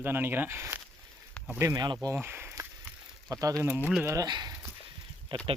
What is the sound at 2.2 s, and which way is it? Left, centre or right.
Speech, right.